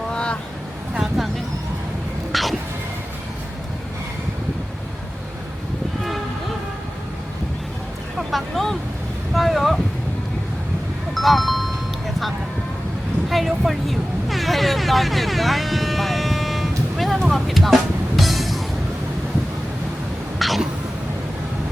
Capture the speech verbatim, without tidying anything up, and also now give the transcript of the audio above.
สามสองหนึ่ง ขนมปังนุ่มไส้เยอะ ถูกต้องเดี๋ยวคำนะ ให้ทุกคนหิวให้เดินตอนดึกก็ให้หิวไป ไม่ใช่ความผิดเรา